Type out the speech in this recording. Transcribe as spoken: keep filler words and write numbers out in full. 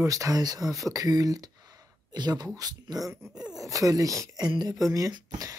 Übelst heißer, verkühlt. Ich hab Husten, ne? Völlig Ende bei mir.